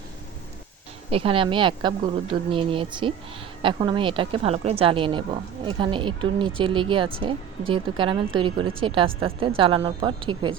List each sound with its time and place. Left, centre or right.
1.1 s speech: right